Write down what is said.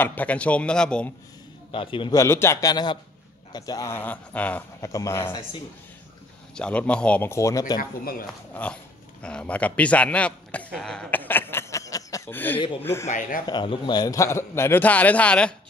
แพ็กกันชมนะครับผม ก็ที่เพื่อนๆรู้จักกันนะครับ ก็จะ แล้วก็มา ไซซิ่ง จะเอารถมาห่อบางโคนครับแต่ ไม่ครับผมบ้างเหรอ มากับพี่สันนะครับ ผมตอนนี้ผมลุกใหม่นะครับ ลุกใหม่ท่าไหนดูท่าได้ท่านะ